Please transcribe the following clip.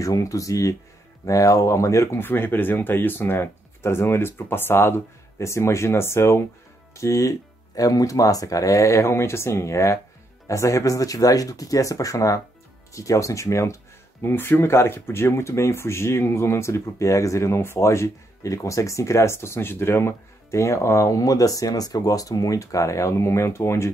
Juntos e, né, a maneira como o filme representa isso, né, trazendo eles pro passado, essa imaginação que é muito massa, cara. É realmente assim, é essa representatividade do que é se apaixonar, o que é o sentimento. Num filme, cara, que podia muito bem fugir em uns momentos ali pro piegas, ele não foge, ele consegue sim criar situações de drama. Tem uma das cenas que eu gosto muito, cara, é no momento onde